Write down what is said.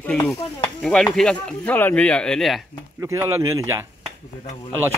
ခ့လူ, နကွၢ်လူၢ်ခ့သီၣ်လၢမ့ၢ်ယၤ, လူၢ်ခ့သီၣ်လၢမ့ၢ်န့ၣ်ယၤ, အလီၤ